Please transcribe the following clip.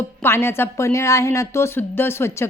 पाण्याचा पनेळ आहे ना तो सुद्धा स्वच्छ.